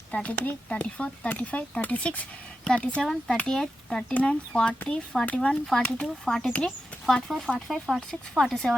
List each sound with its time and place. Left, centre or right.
0.1 s speech: left
3.0 s speech: centre
6.0 s speech: centre